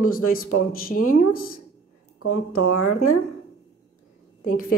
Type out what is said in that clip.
Os dois pontinhos, contorna, tem que